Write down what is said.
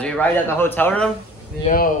We arrived at the hotel room. Yo.